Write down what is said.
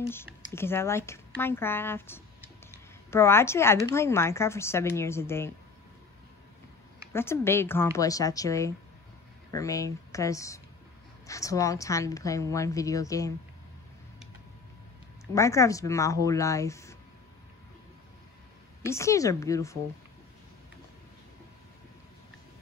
Because I like Minecraft. Bro, actually, I've been playing Minecraft for 7 years, I think. That's a big accomplish, actually, for me, because that's a long time to be playing one video game. Minecraft's been my whole life. These caves are beautiful.